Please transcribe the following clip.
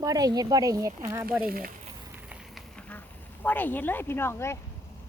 บ่ได้เห็ดบ่ได้เห็ดนะคะบ่ได้เห็ด นะคะบ่ได้เห็ดเลยพี่น้องเลย